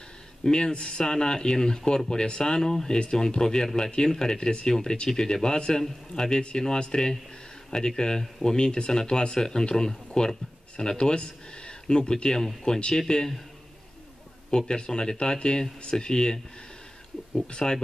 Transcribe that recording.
Mens sana in corpore sano este un proverb latin care trebuie să fie un principiu de bază a vieții noastre, adică o minte sănătoasă într-un corp sănătos. Nu putem concepe o personalitate să aibă.